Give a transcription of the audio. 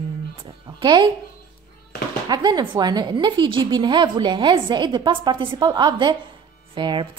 Okay، هكذا ننفوها. النفي يجي بين have ولا has زائد the past participle of the verb.